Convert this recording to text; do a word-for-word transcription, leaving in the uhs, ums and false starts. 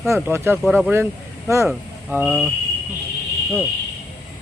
হ্যাঁ, টর্চার করার পরে, হ্যাঁ, হ্যাঁ।